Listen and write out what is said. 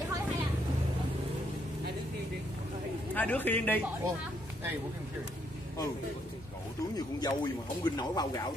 Hai đứa khiêng đi. Hey, we're gonna carry. Ừ, cậu tướng như con dâu gì mà không ginh nổi bao gạo.